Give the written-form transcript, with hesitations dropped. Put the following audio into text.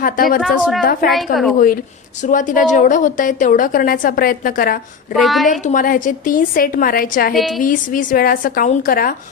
हातावरचा सुद्धा फॅट कमी होईल. सुरुवातीला जेवढं होतंय तेवढं करण्याचा प्रयत्न करा. रेग्युलर तुम्हाला ह्याचे 3 सेट मारायचे आहेत. 20-20 वेळा असं काउंट करा.